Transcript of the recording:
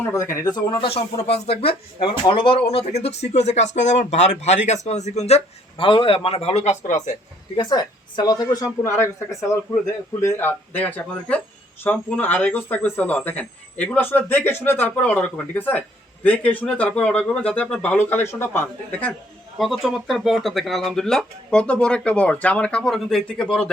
ওনাটা দেখেন, এটা হচ্ছে ওনাটা সম্পূর্ণ পাঁচ থাকবে এবং অল ওভার ওনাতে কিন্তু সিকোয়েন্সে কাজ করা আছে এবং ভারী ভারী কাজ করা আছে, সিকোয়েন্সের ভালো, মানে ভালো কাজ করা আছে, ঠিক আছে। সেলোয়ার থাকবে সম্পূর্ণ 2.5 গজ থাকবে। সেলোয়ার খুলে খুলে দেখাচ্ছি আপনাদেরকে, সম্পূর্ণ 2.5 গজ থাকবে সেলোয়ার। দেখেন, এগুলো আসলে দেখে শুনে তারপরে অর্ডার করবেন, ঠিক আছে? দেখে শুনে তারপরে অর্ডার করবেন যাতে আপনার ভালো কালেকশনটা পান। দেখেন কত চমৎকার বড়টা দেখেন, আলহামদুলিল্লাহ কত বড় একটা বড় জামার কাপড় কিন্তু এর থেকে বড়।